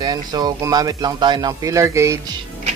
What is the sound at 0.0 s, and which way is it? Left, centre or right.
Speech, centre.